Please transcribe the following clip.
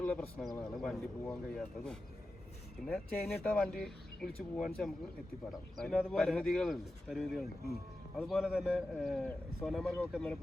പ്രശ്നങ്ങളാണ് വണ്ടി പോകാൻ കഴിയാത്തതും. പിന്നെ ചെയിനിട്ട വണ്ടി വിളിച്ച് പോകാൻ നമുക്ക് എത്തിപ്പെടാം. പിന്നെ അതുപോലെ പരിമിതികളുണ്ട്. പരിമിതികളുണ്ട്. അതുപോലെ തന്നെ സോനാമാർഗമൊക്കെ ഇന്നലെ.